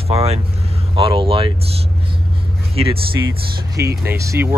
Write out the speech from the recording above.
Fine. Auto lights, heated seats, heat and AC work.